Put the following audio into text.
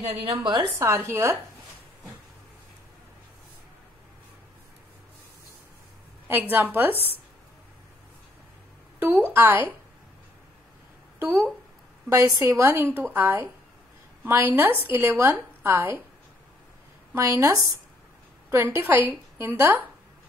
Imaginary numbers are here. Examples: 2i, 2 by 7 into I minus 11i minus 25 in the